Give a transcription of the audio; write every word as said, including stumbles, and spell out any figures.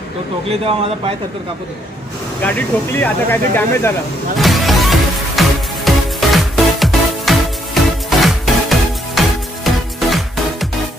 तो ठोकली तेव्हा माझा पाय थरथर कापत होता. गाडी ठोकली, आता काहीतरी डॅमेज झाला.